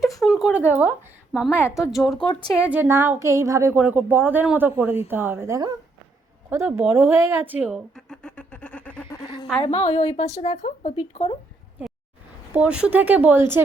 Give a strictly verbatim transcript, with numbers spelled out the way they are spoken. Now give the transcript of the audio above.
একটু ফুল করে দেবো। মাম্মা এত জোর করছে যে না, ওকে এইভাবে করে বড়দের মতো করে দিতে হবে। দেখো কত বড় হয়ে গেছে ও। আর মা ওই ওই পাশটা দেখো, ওই পিট করো। পরশু থেকে বলছে।